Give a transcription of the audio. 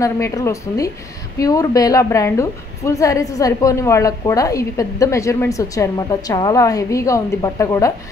మీటర్లు వస్తుంది. Pure Bela brand. Full saris సరిపోని వాళ్ళకు కూడా ఇవి పెద్ద మెజర్మెంట్స్ వచ్చాయన్నమాట. చాలా హెవీగా ఉంది బట్ట కూడా.